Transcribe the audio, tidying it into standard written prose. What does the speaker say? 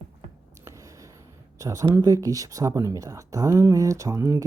자, 324번입니다. 다음에 전개.